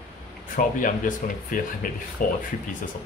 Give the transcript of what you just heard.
Probably I'm just going to fill like maybe 4 or 3 pieces of